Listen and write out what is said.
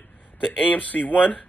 The AMC 1.